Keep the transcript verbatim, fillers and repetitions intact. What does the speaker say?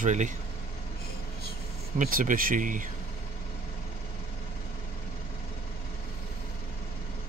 Really. Mitsubishi.